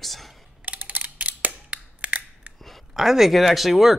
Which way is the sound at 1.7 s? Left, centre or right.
Right.